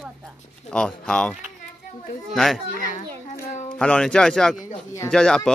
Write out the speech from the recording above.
哦，好，来，Hello，你叫一下，你叫一下阿伯。